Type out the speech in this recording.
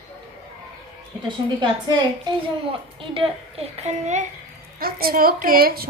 এটার সঙ্গে কি আছে? এই যে এটা এখানে। আচ্ছা, ওকে।